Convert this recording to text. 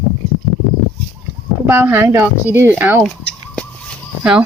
ผู้บ่าวหางดอกขี้ดื้อเอา เอา